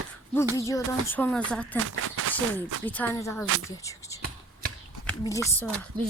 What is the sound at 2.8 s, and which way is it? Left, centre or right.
Speech, centre.